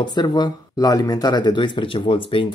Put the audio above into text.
Observă la alimentarea de 12 V pe.